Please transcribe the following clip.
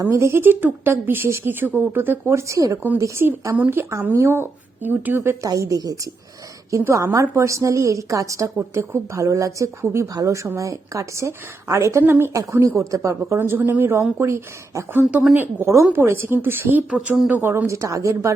আমি দেখেছি টুকটাক বিশেষ কিছু কৌটোতে করছে, এরকম দেখেছি, এমনকি আমিও ইউটিউবে তাই দেখেছি। কিন্তু আমার পার্সোনালি এই কাজটা করতে খুব ভালো লাগছে, খুবই ভালো সময় কাটছে। আর এটা না আমি এখনই করতে পারবো, কারণ যখন আমি রং করি, এখন তো মানে গরম পড়েছে, কিন্তু সেই প্রচণ্ড গরম যেটা আগের বার।